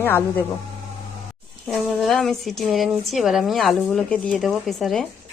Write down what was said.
আলু দেবো। বন্ধুরা, আমি সিটি মেরে নিয়েছি। এবার আমি আলুগুলোকে দিয়ে দেবো প্রেসারে।